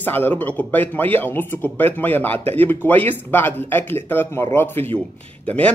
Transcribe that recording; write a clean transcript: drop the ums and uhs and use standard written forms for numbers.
على ربع كوباية مية أو نص كوباية مية مع التقليب الكويس بعد الأكل 3 مرات في اليوم. تمام.